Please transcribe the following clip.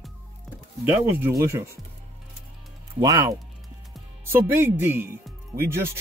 That was delicious. Wow. So Big D, we just